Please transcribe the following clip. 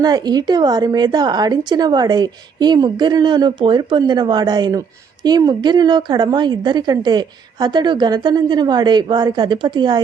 ఈటె వారి మీద ఆడించిన వాడై ఈ ముగ్గురిలోనూ పేరు పొందిన వాడాయను. ఈ ముగ్గురిలో కడమ ఇద్దరికంటే అతడు ఘనతనందిన వాడై వారికి అధిపతి.